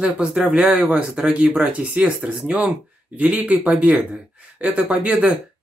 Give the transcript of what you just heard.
Поздравляю вас, дорогие братья и сестры, с Днем Великой Победы! Эта победа